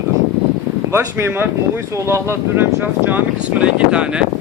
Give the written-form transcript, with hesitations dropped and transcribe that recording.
Baş mimar Muğisoğlu Ahlat Hürremşah cami kısmına iki tane,